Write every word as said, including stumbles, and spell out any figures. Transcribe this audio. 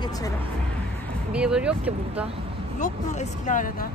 Geçelim. Beaver yok ki burada. Yok mu eskilerden?